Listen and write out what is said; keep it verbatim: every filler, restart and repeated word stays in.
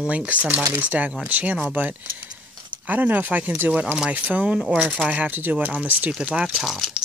Link somebody's daggone channel, but I don't know if I can do it on my phone or if I have to do it on the stupid laptop.